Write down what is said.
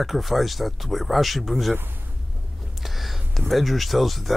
Sacrifice. That's the way Rashi brings it. The Medrash tells that.